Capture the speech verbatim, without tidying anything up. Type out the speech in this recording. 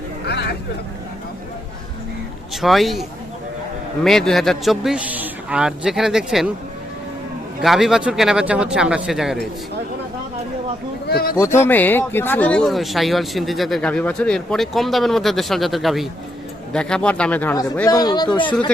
ছয় মে দুই হাজার চব্বিশ। আর যেখানে দেখছেন গাভী বাছুর কেনাবেচা হচ্ছে, আমরা সে জায়গায় রয়েছি। তো প্রথমে কিছু শাহিওয়াল সিন্ধি জাতের গাভী বাছুর, এরপরে কম দামের মধ্যে দেশাল জাতের গাভী দেখাবো আর দামে ধারণা দেবো। এবং তো শুরু থেকে।